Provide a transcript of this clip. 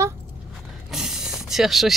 Cieszy.